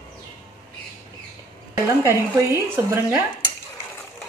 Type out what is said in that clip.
బెల్లం కరిగిపోయి శుభ్రంగా.